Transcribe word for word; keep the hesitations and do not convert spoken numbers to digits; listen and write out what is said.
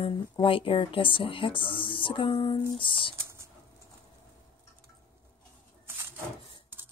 White iridescent hexagons.